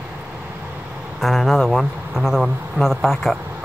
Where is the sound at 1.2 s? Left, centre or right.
Centre.